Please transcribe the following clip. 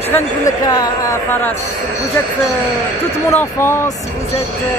اش غنقول لك فراس، vous êtes toute mon enfance, vous êtes.